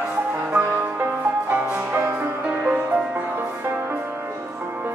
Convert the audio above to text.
(no speech)